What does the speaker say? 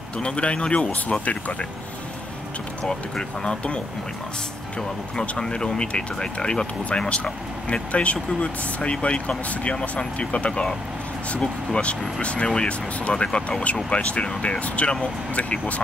どのぐらいの量を育てるかでちょっと変わってくるかなとも思います。今日は僕のチャンネルを見ていただいてありがとうございました。熱帯植物栽培家の杉山さんという方がすごく詳しくウスネオイデスの育て方を紹介しているので、そちらもぜひご参